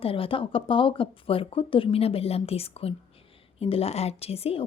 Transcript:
తర్వాత ఒక పావు కప్ వరకు తురిమిన బెల్లం తీసుకొని ఇందులో యాడ్ చేసి.